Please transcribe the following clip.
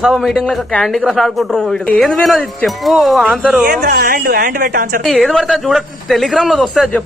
Meeting లెక్క candy crush ఆడుకుంటారు. ఏంది వినోద్ చెప్పు ఆన్సర్. ఏంద్రా అండ్ పెట్టి ఆన్సర్. ఏది పడితే చూడ, టెలిగ్రామ్ లో వస్తే చెప్పు.